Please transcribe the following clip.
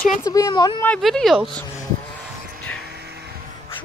Chance to be in one of my videos.